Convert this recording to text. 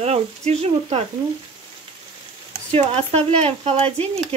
Держи вот так, ну. Все, оставляем в холодильнике.